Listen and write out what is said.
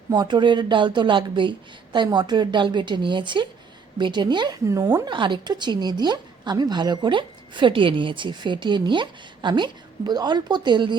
মটরের ডাল তো লাগবেই, তাই মটরের ডাল বেটে নিয়েছি। বেটে নিয়ে নুন আর একটু চিনি দিয়ে আমি ভালো করে ফেটিয়ে নিয়েছি। ফেটিয়ে নিয়ে আমি অল্প তেল দিয়ে।